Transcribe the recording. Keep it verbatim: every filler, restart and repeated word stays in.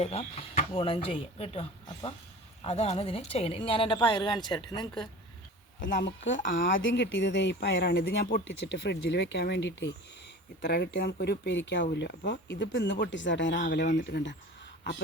ഗുണം ചെയ്യും കേട്ടോ. അപ്പോൾ അതാണ് ഇതിന് ചെയ്യണത്. ഞാൻ എന്റെ പയർ കാണിച്ചു തരട്ടെ നിങ്ങൾക്ക്. അപ്പം നമുക്ക് ആദ്യം കിട്ടിയത് ദേ ഈ പയറാണ്. ഇത് ഞാൻ പൊട്ടിച്ചിട്ട് ഫ്രിഡ്ജിൽ വെക്കാൻ വേണ്ടിയിട്ടേ ഇത്ര കിട്ടിയാൽ നമുക്കൊരു ഉപ്പേരിക്കാവുമല്ലോ. അപ്പോൾ ഇതിപ്പോൾ ഇന്ന് പൊട്ടിച്ചതാട്ടെ, ഞാൻ രാവിലെ വന്നിട്ട് കണ്ട. അപ്പോൾ.